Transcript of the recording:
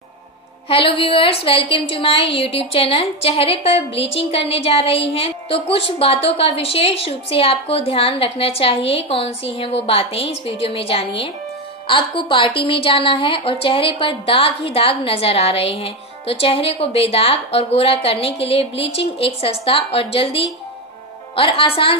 Hello viewers, welcome to my YouTube channel. चेहरे पर bleaching करने जा रही हैं तो कुछ बातों का विशेष रूप से आपको ध्यान रखना चाहिए। कौन सी हैं वो बातें, इस वीडियो में जानिए। आपको पार्टी में जाना है और चेहरे पर दाग ही दाग नजर आ रहे हैं, तो चेहरे को बेदाग और गोरा करने के लिए ब्लीचिंग एक सस्ता और जल्दी और आसान।